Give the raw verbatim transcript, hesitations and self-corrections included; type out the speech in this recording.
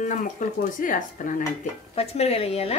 ముక్కలు కోసి వేస్తున్నాను అంతే. పచ్చిమిరకాయలు వేయాలా?